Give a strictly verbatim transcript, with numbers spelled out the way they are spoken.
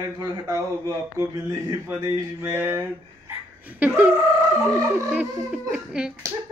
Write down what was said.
Blindfold हटाओ, अब आपको मिलेगी पनिशमेंट।